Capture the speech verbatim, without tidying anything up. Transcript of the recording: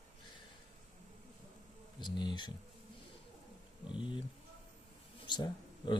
Пізніше. І все.